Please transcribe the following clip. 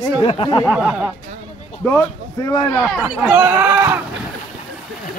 No, see you later.